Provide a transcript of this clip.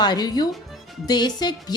Відварюю 10.